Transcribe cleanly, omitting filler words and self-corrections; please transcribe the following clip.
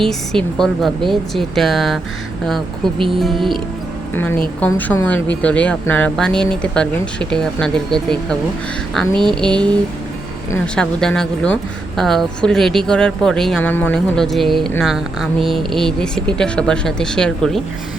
সিম্পলভাবে যেটা খুবই মানে কম সময়ের ভিতরে আপনারা বানিয়ে নিতে পারবেন, সেটাই আপনাদেরকে দেখাবো। আমি এই সাবুদানাগুলো ফুল রেডি করার পরেই আমার মনে হলো যে না, আমি এই রেসিপিটা সবার সাথে শেয়ার করি।